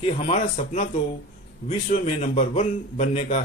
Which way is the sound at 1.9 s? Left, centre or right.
Left.